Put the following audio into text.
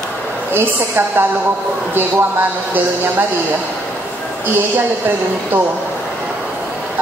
Ese catálogo llegó a manos de doña María y ella le preguntó.